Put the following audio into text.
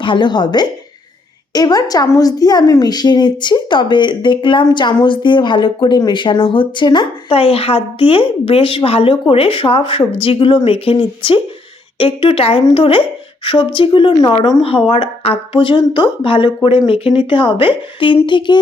ভালো হবে। এবার চামচ দিয়ে আমি মিশিয়ে নিচ্ছি, তবে দেখলাম চামচ দিয়ে ভালো করে মেশানো হচ্ছে না, তাই হাত দিয়ে বেশ ভালো করে সব সবজিগুলো মেখে নিচ্ছি। একটু টাইম ধরে সবজিগুলো নরম হওয়ার আগ পর্যন্ত ভালো করে মেখে নিতে হবে। 3 থেকে